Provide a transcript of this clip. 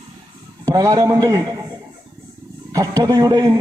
പ്രകാരമെങ്കിൽ കഷ്ടതയുടെയും